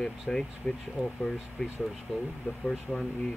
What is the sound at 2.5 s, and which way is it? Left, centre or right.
Speech, left.